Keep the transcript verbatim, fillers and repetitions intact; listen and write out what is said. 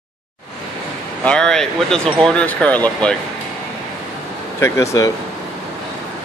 All right, what does a hoarder's car look like? Check this out.